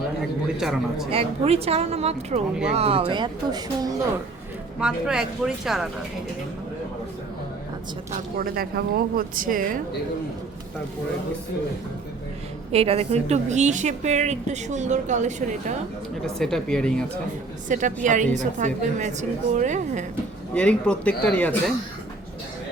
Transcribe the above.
1 ভরি 4 আনা আছে। 1 ভরি 4 আনা মাত্র। Only 1 ভরি 4। ওয়াও, এত সুন্দর, মাত্র 1 ভরি 4 আনা। এই যে দেখুন। আচ্ছা, তারপরে দেখাবো হচ্ছে তারপরে কিছু এইটা দেখুন, একটু ভি শেপের একটু সুন্দর কালেকশন এটা। এটা set up earring আছে। সেট আপ ইয়ারিংসও থাকবে ম্যাচিং করে, হ্যাঁ। ইয়ারিং প্রত্যেকটারই আছে।